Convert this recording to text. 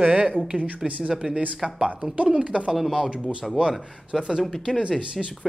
É o que a gente precisa aprender a escapar. Então, todo mundo que está falando mal de bolsa agora, você vai fazer um pequeno exercício que foi